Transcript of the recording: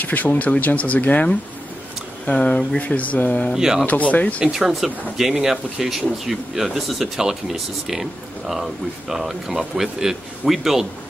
Artificial intelligence of the game with his mental state? In terms of gaming applications, this is a telekinesis game we've come up with. We build